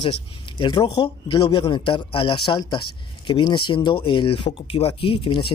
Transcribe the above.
Entonces, el rojo yo lo voy a conectar a las altas, que viene siendo el foco que iba aquí, que viene siendo